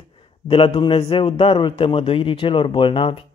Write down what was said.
de la Dumnezeu darul tămăduirii celor bolnavi.